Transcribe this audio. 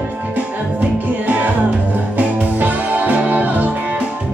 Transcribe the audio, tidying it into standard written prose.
I'm thinking of.